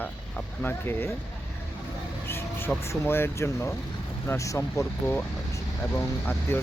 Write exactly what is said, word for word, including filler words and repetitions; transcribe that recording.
আপনাকে সব সময়ের জন্য আপনার সম্পর্ক এবং আত্মীয়।